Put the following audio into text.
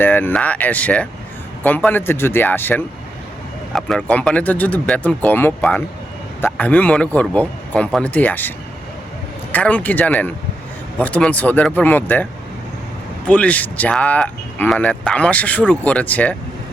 না এসে কোম্পানিতে যদি আসেন, আপনার কোম্পানিতে যদি বেতন কমও পান, তা আমি মনে করব কোম্পানিতেই আসেন। কারণ কি জানেন, বর্তমান সৌদি আরবের মধ্যে পুলিশ যা মানে তামাশা শুরু করেছে।